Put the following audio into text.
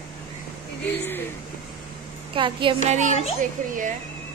काकी अपना रील्स देख रही है।